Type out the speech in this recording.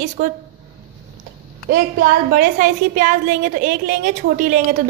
इसको एक प्याज, बड़े साइज़ की प्याज लेंगे तो एक लेंगे, छोटी लेंगे तो।